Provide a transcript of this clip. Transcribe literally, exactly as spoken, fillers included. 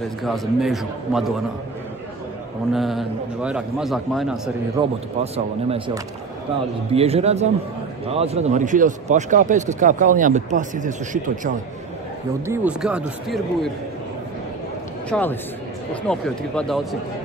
Gāza mežu Madonā. Un ne vairāk, ne mazāk mainās arī robotu pasaule. Un ja mēs jau tādus bieži redzam, tādus redzam, arī šitos paškāpējus, kas kāp kalniņā, bet paskatieties uz šito čali. Jau divus gadus tirgu ir čalis, kurš nopļauj tikpat daudz, cik.